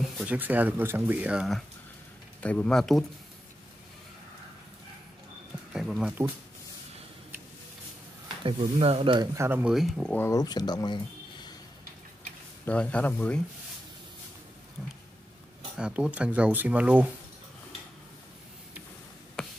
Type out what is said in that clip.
Của chiếc xe thì được trang bị tay bấm Atus, tay bấm Atus, tay bấm đời cũng khá là mới, bộ group chuyển động này đời khá là mới. Atus, phanh dầu Shimano.